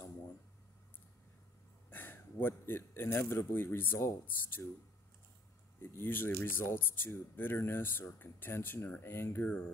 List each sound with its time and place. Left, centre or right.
1.9 s speech: left
5.8 s speech: left